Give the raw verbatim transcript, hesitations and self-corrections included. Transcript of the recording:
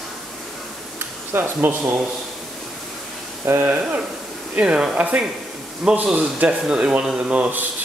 So that's mussels. Uh, you know, I think mussels is definitely one of the most